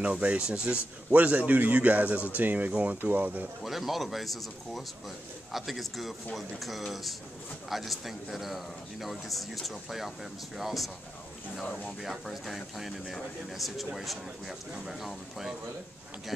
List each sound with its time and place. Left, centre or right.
0.0 s speech: right
3.6 s a man's voice: centre
11.6 s speech: left
12.0 s a man's voice: centre